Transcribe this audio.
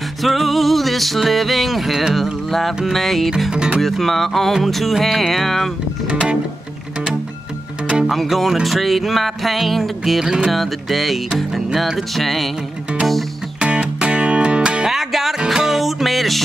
Through this living hell I've made with my own two hands. I'm gonna trade my pain to give another day another chance. I got a coat made of.